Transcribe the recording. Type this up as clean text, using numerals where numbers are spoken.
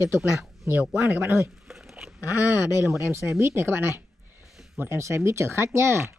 Tiếp tục nào, nhiều quá này các bạn ơi. À, đây là một em xe buýt này các bạn này. Một em xe buýt chở khách nhá.